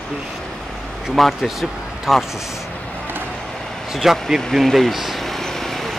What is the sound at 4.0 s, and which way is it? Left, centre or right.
Speech, centre.